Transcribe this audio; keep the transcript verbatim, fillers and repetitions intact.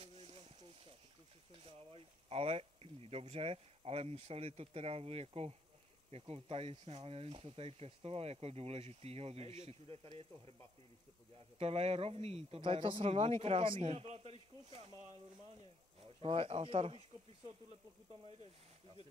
Tady byla školka, to se sem dávají. Ale dobře, ale museli to teda jako, jako tady, já nevím, co tady pěstovali jako důležitýho, když si... Všude tady je to hrbatý, když se podíváš. Tohle je rovný, tohle Tady je to rovný, srovnaný krásně. Byla tady školka malá normálně. No, ale altar. Víš, kopiso, tuhle plochu tam najdeš.